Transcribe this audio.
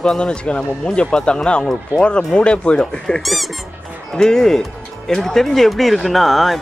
உட்காந்தோன்னு வச்சுக்கோங்க, நம்ம மூஞ்ச பார்த்தாங்கன்னா அவங்களுக்கு போடுற மூடே போயிடும். இது எனக்கு தெரிஞ்ச எப்படி இருக்குன்னா,